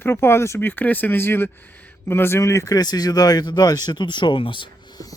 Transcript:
Пропали, щоб їх криси не з'їли, бо на землі їх криси з'їдають. Далі, тут що у нас?